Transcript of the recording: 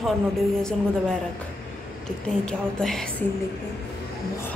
और नोटिफिकेशन को दबाए रख। देखते हैं क्या होता है, सीन देखते हैं।